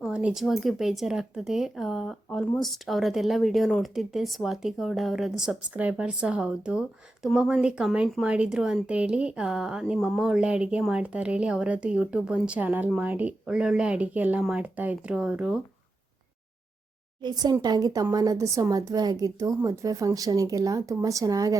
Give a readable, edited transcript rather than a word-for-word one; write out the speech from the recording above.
ನಿಜವಾಗಿಯೂ ಬೇಜಾರಾಗ್ತದೆ. Almost ಅವರದ್ದೆಲ್ಲ video ನೋಡ್ತಿದ್ದೆ. ಸ್ವಾತಿ ಗೌಡ ಅವರದ್ದು ಸಬ್ಸ್ಕ್ರೈಬರ್ ಸಹ ಹೌದು. ತುಂಬ ಮಂದಿ ಕಮೆಂಟ್ ಮಾಡಿದರು ಅಂತೇಳಿ, ನಿಮ್ಮಮ್ಮ ಒಳ್ಳೆ ಅಡುಗೆ ಮಾಡ್ತಾರೆ ಹೇಳಿ ಅವರದ್ದು ಯೂಟ್ಯೂಬ್ ಒಂದು ಚಾನಲ್ ಮಾಡಿ ಒಳ್ಳೊಳ್ಳೆ ಅಡುಗೆ ಎಲ್ಲ ಮಾಡ್ತಾಯಿದ್ರು ಅವರು. ರೀಸೆಂಟಾಗಿ ತಮ್ಮನದ್ದು ಸಹ ಮದುವೆ ಆಗಿತ್ತು. ಮದುವೆ ಫಂಕ್ಷನಿಗೆಲ್ಲ ತುಂಬ ಚೆನ್ನಾಗಿ.